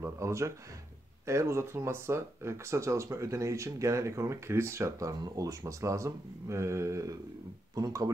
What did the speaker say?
Alacak. Eğer uzatılmazsa kısa çalışma ödeneği için genel ekonomik kriz şartlarının oluşması lazım. Bunun kabul